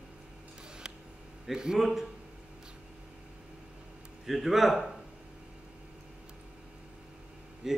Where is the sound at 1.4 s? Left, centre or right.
Centre.